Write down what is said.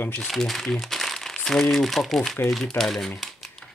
Том числе и своей упаковкой и деталями.